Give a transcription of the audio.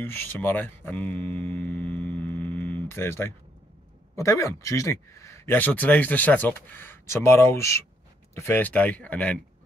Tomorrow and Thursday. What day are we on? Tuesday. Yeah, so today's the setup. Tomorrow's the first day, and then